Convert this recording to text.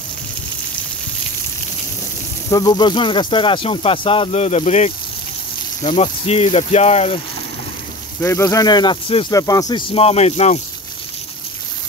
Si vous avez besoin d'une restauration de façade, là, de briques, de mortier, de pierre, là. Vous avez besoin d'un artiste, là, pensez Simard Maintenance.